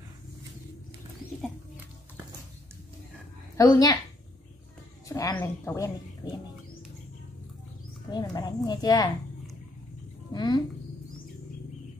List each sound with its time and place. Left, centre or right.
3.5 s a woman's voice: centre
5.0 s a woman's voice: centre
8.1 s a woman's voice: centre
10.3 s a woman's voice: centre